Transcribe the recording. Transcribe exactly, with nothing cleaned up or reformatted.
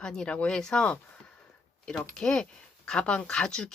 판이라고 해서 이렇게 가방 가죽.